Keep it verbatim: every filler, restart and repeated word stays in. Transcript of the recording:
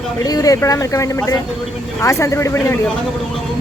இடையூறு ஏற்படாமல் இருக்க வேண்டும் என்று ஆசான் திருவடி பணிந்து வேண்டுகிறோம். வழங்கப்படும் உணவும்.